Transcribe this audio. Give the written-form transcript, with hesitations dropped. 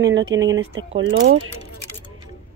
También lo tienen en este color.